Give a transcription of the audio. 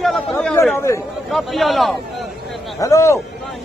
کاپی والا۔ ہیلو۔